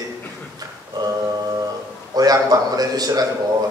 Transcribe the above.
고향 방문해 주셔가지고.